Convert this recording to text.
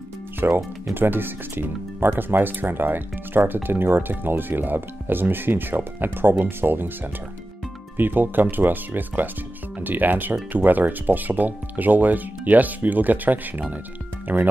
So, in 2016, Markus Meister and I started the Neurotechnology Lab as a machine shop and problem-solving center. People come to us with questions, and the answer to whether it's possible is always, yes, we will get traction on it. And we're